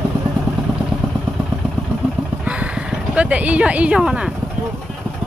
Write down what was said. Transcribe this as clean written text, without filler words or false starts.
Có thể ít do nè.